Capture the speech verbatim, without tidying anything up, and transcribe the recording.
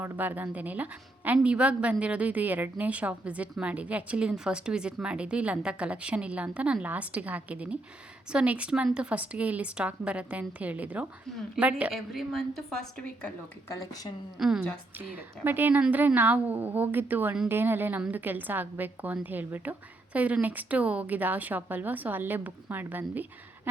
ನೋಡಬಾರ್ದು ಅಂತೇನಿಲ್ಲ. ಆ್ಯಂಡ್ ಇವಾಗ ಬಂದಿರೋದು ಇದು ಎರಡನೇ ಶಾಪ್ ವಿಸಿಟ್ ಮಾಡಿದ್ವಿ. ಆ್ಯಕ್ಚುಲಿ ಇದನ್ನು ಫಸ್ಟ್ ವಿಸಿಟ್ ಮಾಡಿದ್ದು, ಇಲ್ಲ ಅಂತ ಕಲೆಕ್ಷನ್ ಇಲ್ಲ ಅಂತ ನಾನು ಲಾಸ್ಟಿಗೆ ಹಾಕಿದ್ದೀನಿ. So next month ಫಸ್ಟ್ಗೆ ಇಲ್ಲಿ ಸ್ಟಾಕ್ ಬರುತ್ತೆ ಅಂತ ಹೇಳಿದರು. But every month first week ಅಲ್ಲಿ ಹೋಗಿ, ಕಲೆಕ್ಷನ್ ಜಾಸ್ತಿ ಇರುತ್ತೆ. ಬಟ್ ಏನಂದರೆ, ನಾವು ಹೋಗಿದ್ದು ಒನ್ ಡೇನಲ್ಲೇ ನಮ್ಮದು ಕೆಲಸ ಆಗಬೇಕು ಅಂತ ಹೇಳಿಬಿಟ್ಟು, ಸೊ ಇದ್ರ ನೆಕ್ಸ್ಟು ಹೋಗಿದ್ದು ಆ ಶಾಪ್ ಅಲ್ವಾ, ಸೊ ಅಲ್ಲೇ ಬುಕ್ ಮಾಡಿ ಬಂದ್ವಿ.